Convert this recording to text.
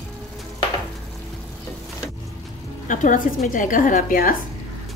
अब थोड़ा सा इसमें जाएगा हरा प्याज।